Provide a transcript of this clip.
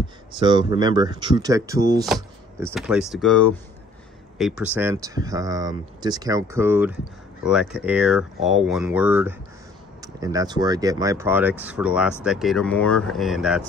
So remember, TruTech Tools is the place to go. 8% discount code LecAir, all one word. And that's where I get my products for the last decade or more. And that's